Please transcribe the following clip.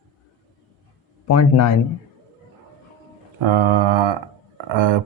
Point 9.